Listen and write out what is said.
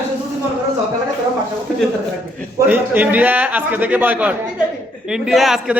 যদি মনে করো ঝগড়া লাগে তোরা মাংস। ইন্ডিয়া আজকে থেকে বয়কট, ইন্ডিয়া আজকে।